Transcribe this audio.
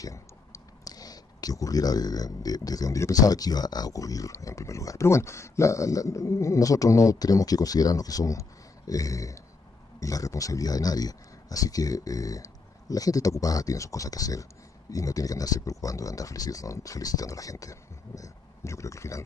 Que ocurriera desde donde yo pensaba que iba a ocurrir en primer lugar. Pero bueno, nosotros no tenemos que considerarnos que somos la responsabilidad de nadie. Así que la gente está ocupada, tiene sus cosas que hacer y no tiene que andarse preocupando de andar felicitando a la gente. Yo creo que al final